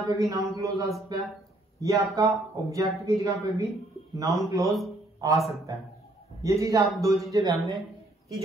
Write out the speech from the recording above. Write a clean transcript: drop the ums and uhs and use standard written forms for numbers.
पे भी noun close आ सकता है, ये आपका ऑब्जेक्ट की जगह पे भी नाउन क्लोज आ सकता है। ये चीज आप दो चीजें ध्यान दें कि।